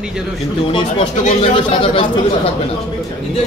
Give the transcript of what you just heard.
কিন্তু উনি স্পষ্ট বললেন যে সাজাটা স্থগিত থাকবে না।